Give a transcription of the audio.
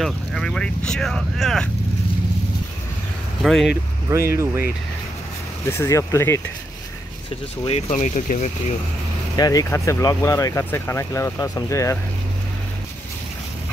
Everybody chill. Yeah. Bro, you need to wait. This is your plate. So just wait for me to give it to you. यार, एक हाथ से vlog बना रहा हूँ, एक हाथ से खाना खिला रहा हूँ, थोड़ा समझो यार।